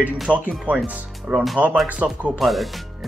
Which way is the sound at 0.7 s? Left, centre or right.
Right.